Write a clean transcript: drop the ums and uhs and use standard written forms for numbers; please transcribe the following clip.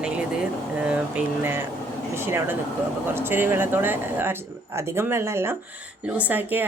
ഇത് പിന്നെ മെഷീൻ അവിടെ നിൽക്കും. അപ്പോൾ കുറച്ചൊരു വെള്ളത്തോടെ, അധികം വെള്ളമല്ല, ലൂസാക്കി.